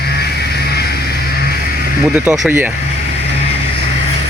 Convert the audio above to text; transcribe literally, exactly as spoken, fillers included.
Буде то, що є.